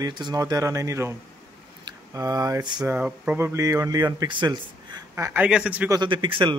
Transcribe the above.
It is not there on any ROM. It's probably only on Pixels. I guess it's because of the Pixel.